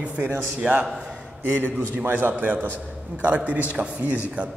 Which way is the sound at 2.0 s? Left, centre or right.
Right.